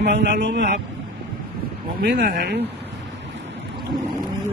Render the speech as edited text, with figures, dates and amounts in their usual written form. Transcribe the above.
Ơn đâu luôn mới học. Một miếng là thẳng.